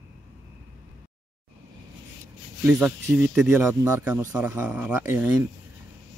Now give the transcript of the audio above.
Les activités ديال هاد النهار كانوا صراحة رائعين.